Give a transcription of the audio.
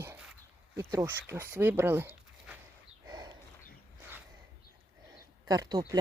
І трошки ось вибрали. Картопля.